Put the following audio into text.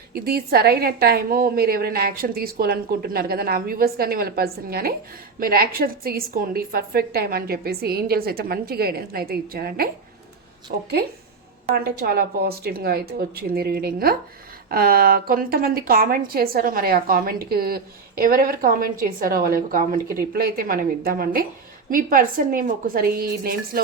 ఇది సరైన టైము. మీరు ఎవరైనా యాక్షన్ తీసుకోవాలనుకుంటున్నారు కదా, నా వ్యూవర్స్ కానీ వాళ్ళ పర్సన్ కానీ, మీరు యాక్షన్ తీసుకోండి, పర్ఫెక్ట్ టైం అని చెప్పేసి ఏంజల్స్ అయితే మంచి గైడెన్స్ అయితే ఇచ్చారండి. ఓకే, అంటే చాలా పాజిటివ్గా అయితే వచ్చింది రీడింగ్. కొంతమంది కామెంట్ చేశారు, మరి ఆ కామెంట్కి ఎవరెవరు కామెంట్ చేశారో వాళ్ళ యొక్క కామెంట్కి రిప్లై అయితే మనం ఇద్దామండి. మీ పర్సన్ నేమ్ ఒకసారి ఈ నేమ్స్లో.